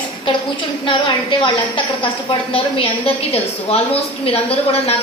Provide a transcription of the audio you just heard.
ఇక్కడ కూర్చుంటున్నారు అంటే వాళ్ళంతా అక్కడ కష్టపడుతున్నారు, మీ అందరికీ తెలుసు. ఆల్మోస్ట్ మీరందరూ కూడా నాకు.